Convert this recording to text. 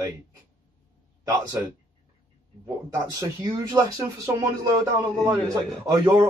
Like, that's a huge lesson for someone who's lower down on the ladder. It's like, oh, you're